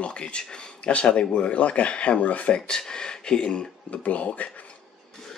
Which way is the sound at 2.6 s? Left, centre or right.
Centre.